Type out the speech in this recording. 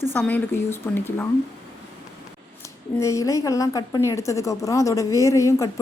சமையலுக்கு யூஸ் பண்ணிக்கலாம். இந்த இலைகள்லாம் கட் பண்ணி எடுத்ததுக்கப்புறம் அதோட வேரையும் கட்.